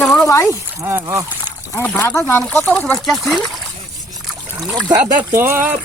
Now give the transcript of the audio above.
বড় ভাই, হ্যাঁ। আমার দাদা জান কত বছর বাচ্চা আছিল? দাদা তো।